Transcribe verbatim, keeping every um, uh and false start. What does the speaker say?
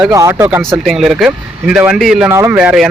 Auto கன்சல்டிங்கில் இருக்குது. இந்த வண்டி இல்லைனாலும் வேறு.